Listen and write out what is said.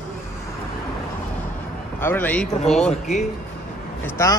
Ábrela ahí, por favor. Aquí. Está.